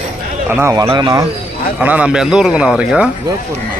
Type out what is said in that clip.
அண்ணா வணக்கண்ணா. அண்ணா, நம்ம எந்த ஊருக்குண்ணா வரீங்க? வேப்பூர்ண்ணா.